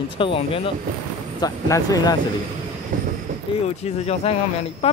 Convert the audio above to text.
车往圈的在南市营站驶离。157093康免礼，拜。